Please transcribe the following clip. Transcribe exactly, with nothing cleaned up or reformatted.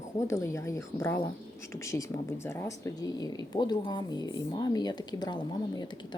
Виходили, я їх брала штук шість, мабуть, за раз тоді, і, і подругам, і, і мамі я такі брала, мама моя такі.